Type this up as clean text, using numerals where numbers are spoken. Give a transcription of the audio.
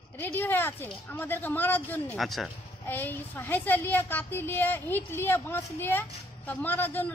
Ready হয়ে আছে আমাদেরকে মারার জন্য। আচ্ছা। এই হেসে নিয়ে, কাতি নিয়ে, ইট নিয়ে, বাঁশ নিয়ে সব মারার জন্য।